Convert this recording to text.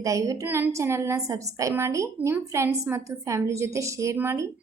ದಯವಿಟ್ಟು ನನ್ನ ಚಾನಲ್ನ ಸಬ್ಸ್ಕ್ರೈಬ್ ಮಾಡಿ, ನಿಮ್ಮ ಫ್ರೆಂಡ್ಸ್ ಮತ್ತು ಫ್ಯಾಮಿಲಿ ಜೊತೆ ಶೇರ್ ಮಾಡಿ.